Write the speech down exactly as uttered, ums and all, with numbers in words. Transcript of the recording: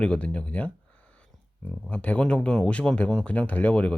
거든요. 그냥 음, 한 백 원 정도는, 오십 원, 백 원은 그냥 달려버리거든요.